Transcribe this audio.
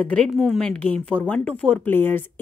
A grid movement game for 1 to 4 players.